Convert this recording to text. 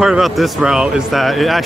Part about this route is that it actually